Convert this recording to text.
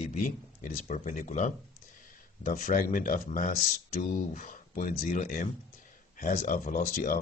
It is perpendicular. The fragment of mass 2.0 m has a velocity of